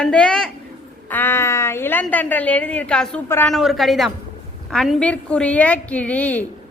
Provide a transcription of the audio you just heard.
வந்து இளந்தென்றல் எழுதியிருக்கா. சூப்பரான ஒரு கடிதம். அன்பிற்குரிய கிழி.